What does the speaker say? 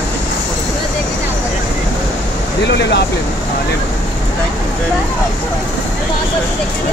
ले लो, ले लो, आप ले लो, हाँ ले लो। Thank you very much.